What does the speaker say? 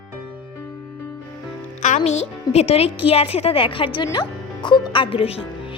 আমি ভেতরে কি আছে তা দেখার জন্য খুব আগ্রহী।